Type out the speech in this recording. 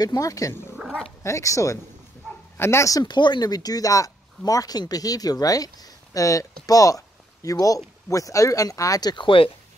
Good marking. Excellent. And that's important that we do that marking behaviour, right? But you will, without an adequate